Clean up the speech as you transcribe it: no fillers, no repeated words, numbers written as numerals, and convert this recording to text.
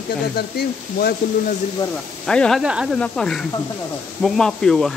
كذا ترتيب مويه كله نزل برا. أيوه، هذا نفر. مو ما في هو.